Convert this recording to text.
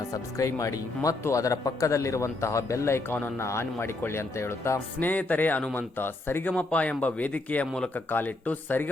Subscribe ಮಾಡಿ ಮತ್ತು ಅದರ ಪಕ್ಕದಲ್ಲಿರುವಂತಹ ಬೆಲ್ ಐಕಾನ್ ಅನ್ನು ಆನ್ ಮಾಡಿಕೊಳ್ಳಿ ಅಂತ ಹೇಳುತ್ತಾ, ಸ್ನೇಹಿತರೆ, ಹನುಮಂತ ಸರಿಗಮಪ ಎಂಬ ವೇದಿಕೆಯ ಮೂಲಕ ಕಾಲಿಟ್ಟು.